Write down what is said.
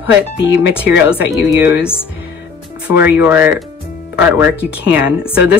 Put the materials that you use for your artwork, you can. So this